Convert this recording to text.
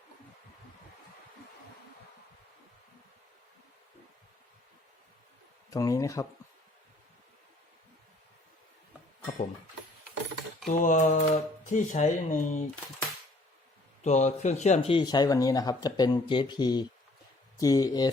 ตรงนี้นะครับ ครับผม ตัวที่ใช้ใน ตัวเครื่องเชื่อมที่ใช้วันนี้นะครับ จะเป็น JP GA